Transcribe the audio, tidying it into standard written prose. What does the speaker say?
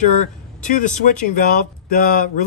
To the switching valve. The